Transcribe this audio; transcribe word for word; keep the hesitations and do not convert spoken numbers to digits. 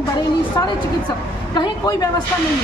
बरेली, सारे चिकित्सक, कहीं कोई व्यवस्था नहीं है।